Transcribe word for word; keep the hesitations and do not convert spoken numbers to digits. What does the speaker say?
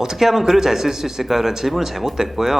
어떻게 하면 글을 잘 쓸 수 있을까요? 라는 질문은 잘못됐고요.